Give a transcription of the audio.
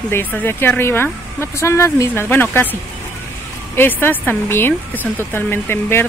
De estas de aquí arriba, no, pues son las mismas, bueno, casi. Estas también, que son totalmente en verde.